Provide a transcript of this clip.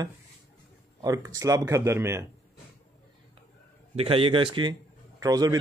और स्लब खद्दर में है। दिखाइएगा इसकी ट्राउज़र भी।